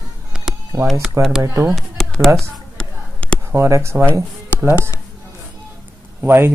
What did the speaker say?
Y square by 2 plus 4xy plus y।